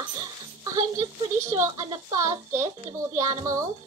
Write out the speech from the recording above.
I'm just pretty sure I'm the fastest of all the animals.